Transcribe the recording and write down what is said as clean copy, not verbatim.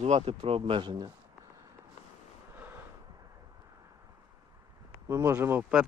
Про обмеження. Ми можемо вперто.